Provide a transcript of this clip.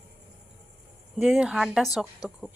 দিদির হাড়টা শক্ত খুব।